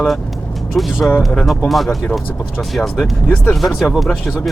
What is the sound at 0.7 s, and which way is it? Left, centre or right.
Speech, centre.